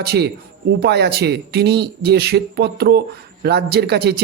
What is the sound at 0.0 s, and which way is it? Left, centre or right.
A man's voice, right.